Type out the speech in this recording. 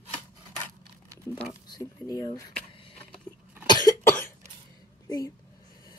Unboxing video of the.